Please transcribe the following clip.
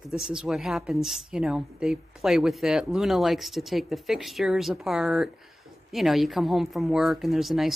This is what happens, you know, they play with it. Luna likes to take the fixtures apart. You know, you come home from work and there's a nice